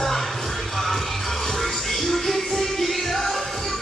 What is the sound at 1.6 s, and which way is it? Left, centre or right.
Music, centre.